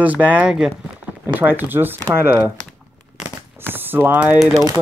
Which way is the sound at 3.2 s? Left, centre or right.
Right.